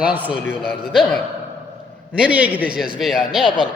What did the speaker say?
Söylüyorlardı değil mi? Nereye gideceğiz veya ne yapalım?